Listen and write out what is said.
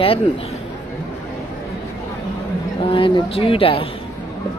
Armageddon. Lion of Judah.